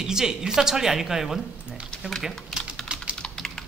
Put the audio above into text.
이제 일사천리 아닐까요, 이거는? 네, 해볼게요.